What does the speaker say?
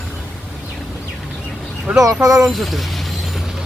এটা অসাধারণ খেতে।